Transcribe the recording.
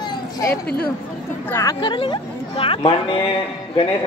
ए पिल्लू, तू का करली का? माननीय गणेश.